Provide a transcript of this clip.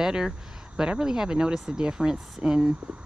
Better, but I really haven't noticed a difference in